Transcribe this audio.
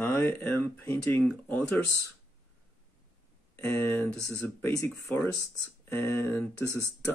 I am painting altars, and this is a basic forest, and this is